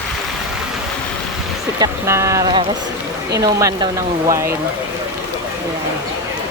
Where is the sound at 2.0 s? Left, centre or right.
Right.